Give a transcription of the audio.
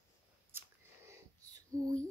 So.